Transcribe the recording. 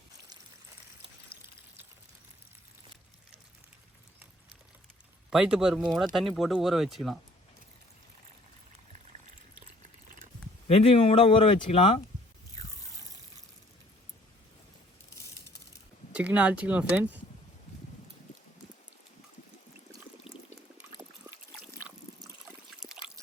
பைத்து பருப்பு கூட தண்ணி போட்டு ஊற வச்சுக்கலாம். வெந்தயம் கூட ஊற வச்சுக்கலாம். சிக்கனை அரைச்சிக்கலாம் ஃப்ரெண்ட்ஸ்.